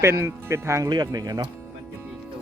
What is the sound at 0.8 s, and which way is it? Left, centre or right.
Speech, right.